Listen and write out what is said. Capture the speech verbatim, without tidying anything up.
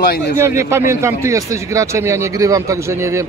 Nie, nie pamiętam, ty jesteś graczem, ja nie grywam, także nie wiem.